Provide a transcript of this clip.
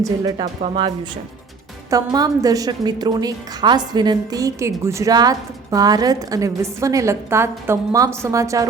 Alert આપવામાં આવ્યું છે. તમામ દર્શક મિત્રોને ખાસ વિનંતી કે ગુજરાત, ભારત અને વિશ્વને લગતા તમામ સમાચારો.